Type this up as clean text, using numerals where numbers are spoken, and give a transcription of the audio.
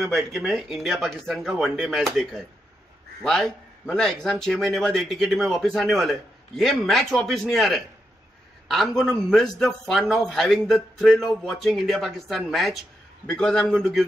में बैठ के मैं इंडिया पाकिस्तान का one day match देखा है। वाई? मतलब एग्जाम 6 महीने बाद एटीकेटी में वापस आने वाले है, ये मैच वापस नहीं आ रहा है। I am gonna miss the fun of having the thrill of watching India Pakistan match because I am going to give.